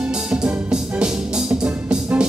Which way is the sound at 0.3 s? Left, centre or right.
Centre.